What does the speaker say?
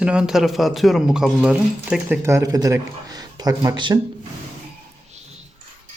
Ön tarafa atıyorum bu kabloları tek tek tarif ederek takmak için.